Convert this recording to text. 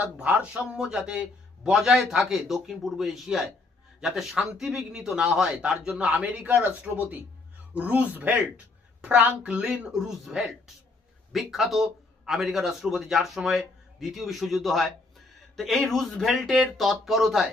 ভারসাম্য যাতে বজায় থাকে দক্ষিণ পূর্ব এশিয়ায়, যাতে শান্তি বিঘ্নিত না হয়, তার জন্য আমেরিকার রাষ্ট্রপতি রুজভেল্ট, ফ্রাঙ্কলিন রুজভেল্ট, বিখ্যাত আমেরিকার রাষ্ট্রপতি, যার সময় দ্বিতীয় বিশ্বযুদ্ধ হয়, তো এই রুজভেল্টের তৎপরতায়।